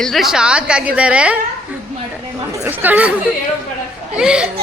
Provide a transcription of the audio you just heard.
ಎಲ್ಲರೂ ಶಾಕ್ ಆಗಿದ್ದಾರೆ.